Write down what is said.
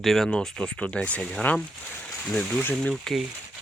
90-110 грам, не дуже мілкий.